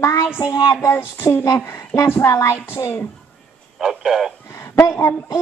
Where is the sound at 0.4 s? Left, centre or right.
Left.